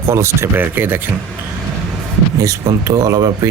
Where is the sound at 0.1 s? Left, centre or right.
Right.